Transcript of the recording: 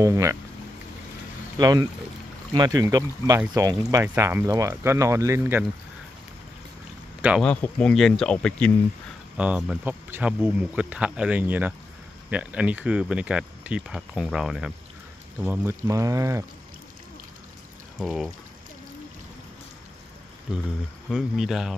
งอ่ะ เรา มาถึงก็บ่าย 2บ่าย 3แล้วอ่ะ ก็นอนเล่นกัน กะว่า6 โมงเย็นจะออกไปกินเหมือนพวกชาบูหมูกระทะอะไรอย่างเงี้ยนะ เนี่ย อันนี้คือบรรยากาศที่พักของเรานะครับ แต่ว่ามืดมาก โห ดูดูดูเฮ้ยมีดาว